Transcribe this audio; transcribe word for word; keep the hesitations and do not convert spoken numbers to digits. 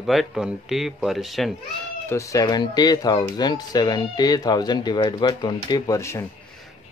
By twenty percent. तो seventy thousand seventy thousand divide by twenty percent.